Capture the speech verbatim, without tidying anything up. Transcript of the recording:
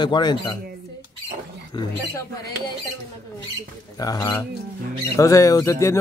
De cuarenta. Sí. Empezó por ella y terminó con el chiquito. Ajá. Entonces, usted tiene